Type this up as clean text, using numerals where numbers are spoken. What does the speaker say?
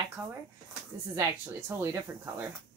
Color. This is actually a totally different color.